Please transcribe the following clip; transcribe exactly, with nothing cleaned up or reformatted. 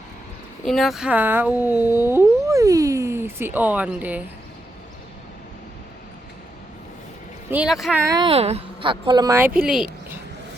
นี่นะคะโอ้ยสีอ่อนเด นี่ละค่ะ ผักผลไม้พิลิ